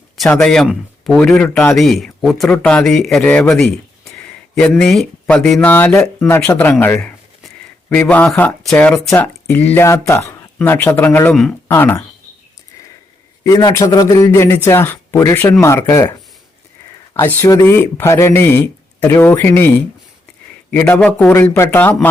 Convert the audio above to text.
ചതയം, പൂരുരുട്ടാതി, ഉത്രട്ടാതി, രേവതി എന്നീ 14 നക്ഷത്രങ്ങൾ വിവാഹ ചേർച്ച ഇല്ലാത്ത നക്ഷത്രങ്ങളും ആണ്. ഈ നക്ഷത്രത്തിൽ ജനിച്ച പുരുഷന്മാർക്ക് അശ്വതി, ഭരണി, രോഹിണി, ഇടവക്കൂറിൽപ്പെട്ട.